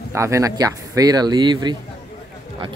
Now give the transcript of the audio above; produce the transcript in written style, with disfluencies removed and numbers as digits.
Tá vendo aqui a feira livre. Aqui.